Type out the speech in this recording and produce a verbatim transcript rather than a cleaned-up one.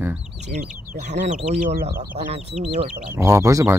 예. 지금 하나는 고위 올라가고 하나는 중위 올라가고. 와, 벌써 많이.